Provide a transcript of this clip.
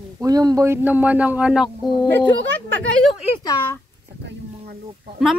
Uy, ang bait naman ng anak ko. May sugat bagay yung isa. Saka yung mga lupa. Mama.